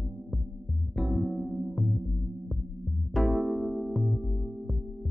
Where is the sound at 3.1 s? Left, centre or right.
Centre.